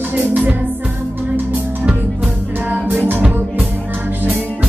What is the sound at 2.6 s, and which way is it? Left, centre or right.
Music, right.